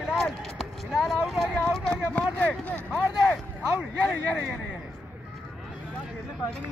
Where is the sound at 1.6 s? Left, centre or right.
Centre.